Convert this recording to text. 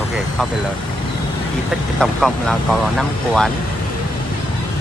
Ok เข้าไปเลย Thì tất tổng cộng là có 5 quán.